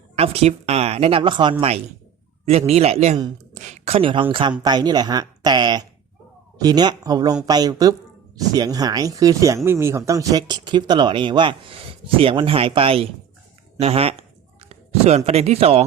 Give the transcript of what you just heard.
อัพคลิปแนะนำละครใหม่ เรื่องนี้แหละเรื่อง ข้าวเหนียวทองคำไปนี่แหละฮะ แต่ ทีเนี้ยผมลงไปปุ๊บเสียงหายคือเสียงไม่มีผมต้องเช็คคลิปตลอดเลยไงว่า เสียงมันหายไป นะฮะ ส่วนประเด็นที่สอง